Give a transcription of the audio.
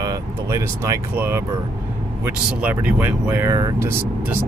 The latest nightclub or which celebrity went where does